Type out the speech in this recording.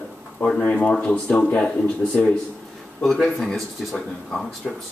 Ordinary mortals don't get into the series? Well, the great thing is, it's just like doing comic strips.